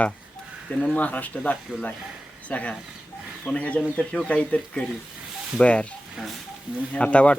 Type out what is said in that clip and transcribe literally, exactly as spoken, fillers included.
त्यानं महाराष्ट्र दाखवला आहे सगळ्या. पण ह्याच्यानंतर ह्यो काहीतरी करेल. बर. हां, म्हणून ह्या आता वाट.